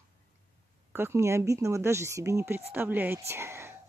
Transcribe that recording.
Как мне обидно, вы даже себе не представляете.